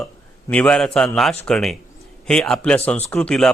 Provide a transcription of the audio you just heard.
निवाऱ्याचा नाश करणे हे आपल्या संस्कृतीला.